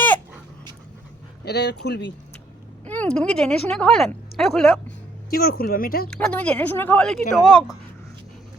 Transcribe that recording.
এটা খুলবি। তুমি কি জেনে শুনে খাওয়ালে? আরে খুলে। কি করে খুলবো আমি এটা? না, তুমি জেনে শুনে খাওয়ালে কি টক?